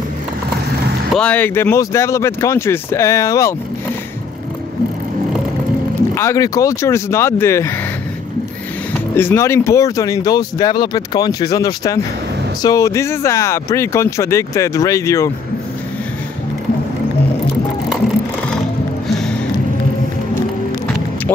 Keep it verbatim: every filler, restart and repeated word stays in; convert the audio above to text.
Like the most developed countries. And well, agriculture is not the is not important in those developed countries, understand? So this is a pretty contradicted radio.